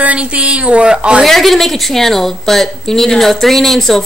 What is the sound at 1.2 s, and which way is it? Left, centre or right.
A woman's voice, centre.